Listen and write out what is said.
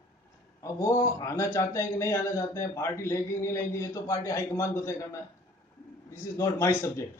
अब वो आना चाहते हैं कि नहीं आना चाहते हैं, पार्टी लेगी नहीं लेगी, ये तो party high command को तय करना है। This is not my subject.